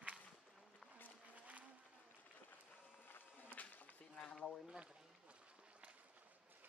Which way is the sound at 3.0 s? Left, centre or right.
Left.